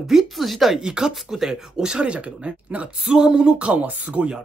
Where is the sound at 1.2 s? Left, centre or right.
Centre.